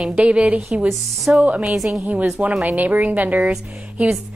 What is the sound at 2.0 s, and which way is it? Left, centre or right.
A woman's voice, right.